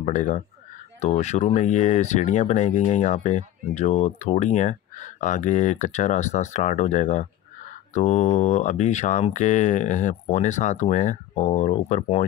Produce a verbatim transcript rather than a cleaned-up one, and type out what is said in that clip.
पड़ेगा। तो शुरू में ये सीढ़ियाँ बनाई गई हैं यहाँ पे, जो थोड़ी हैं, आगे कच्चा रास्ता स्टार्ट हो जाएगा। तो अभी शाम के पौने सात हुए हैं और ऊपर पहुँच।